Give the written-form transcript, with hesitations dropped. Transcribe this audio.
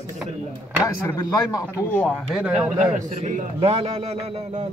لا cerebelli مقطوع هنا يا ولاد. لا لا لا لا لا لا.